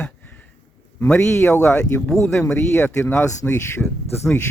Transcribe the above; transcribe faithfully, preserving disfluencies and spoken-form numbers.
Мріяла і буде мріяти нас знищити.